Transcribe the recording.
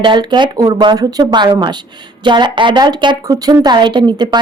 Adult cat, ওর বয়স হচ্ছে 12 মাস। যারা অ্যাডাল্ট ক্যাট খুঁজছেন তারা এটা নিতে পারেন।